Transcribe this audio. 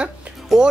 और।